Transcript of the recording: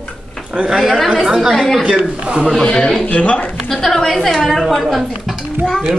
Allá en la mesita, allá. ¿Alguien no quiere comer pastel? No te lo vayas a llevar al cuarto, Ángel.